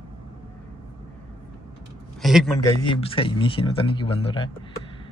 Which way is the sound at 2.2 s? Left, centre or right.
Centre.